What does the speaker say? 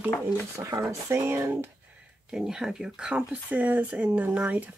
And your Sahara sand. Then you have your compasses and the Knight of